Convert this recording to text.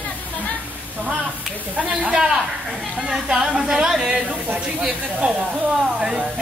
Lub 15 ces qe kaum xwb.